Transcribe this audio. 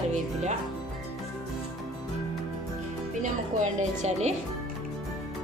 കറിവേപ്പില. പിന്നെ നമുക്ക് വേണ്ടത് വെച്ചാൽ